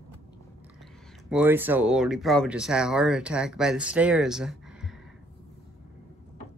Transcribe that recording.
Well, he's so old, he probably just had a heart attack by the stairs.